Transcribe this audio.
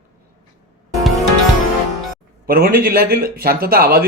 परभणी जिल्ह्यातील शांतता आबाधित.